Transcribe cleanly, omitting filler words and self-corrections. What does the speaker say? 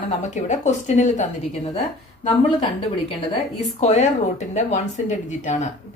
നമുക്കിവിടെ ക്വസ്റ്റ്യനിൽ തന്നിരിക്കുന്നത്. നമ്മൾ കണ്ടുപിടിക്കേണ്ടത് ഈ സ്ക്വയർ റൂട്ടിന്റെ വൺസിന്റെ ഡിജിറ്റ് ആണ്.